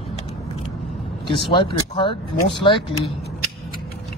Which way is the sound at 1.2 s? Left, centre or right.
Centre.